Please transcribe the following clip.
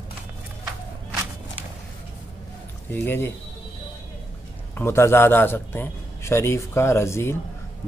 ठीक है जी, मुतज़ाद आ सकते हैं। शरीफ का रज़ील,